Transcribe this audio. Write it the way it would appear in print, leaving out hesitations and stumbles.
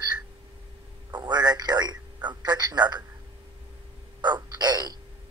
But what did I tell you? Don't touch nothing. Okay.